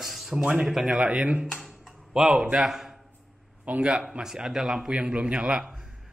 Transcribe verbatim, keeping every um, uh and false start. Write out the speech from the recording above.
Semuanya kita nyalain. Wow, udah. Oh enggak, masih ada lampu yang belum nyala.